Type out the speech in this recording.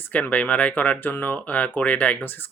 Scan বা MRI করার জন্য করে ডায়াগনোসিস।